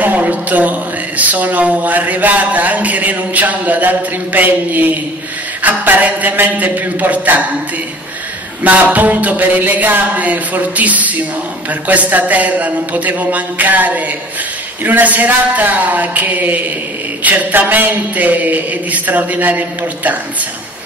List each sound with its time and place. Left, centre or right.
0.0 s speech: right
8.6 s speech: right